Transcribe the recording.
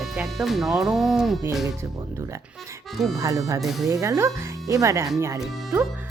একদম নরম হয়ে গেছে বন্ধুরা, খুব ভালোভাবে হয়ে গেল। এবারে আমি আর একটু